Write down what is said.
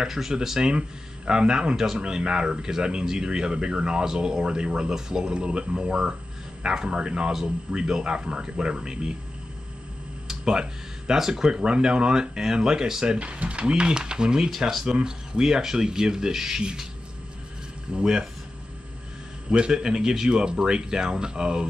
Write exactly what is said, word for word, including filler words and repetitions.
Injectors are the same. Um, that one doesn't really matter because that means either you have a bigger nozzle or they were a little float a little bit more, aftermarket nozzle, rebuilt aftermarket, whatever it may be. But that's a quick rundown on it. And like I said, we when we test them, we actually give this sheet with, with it, and it gives you a breakdown of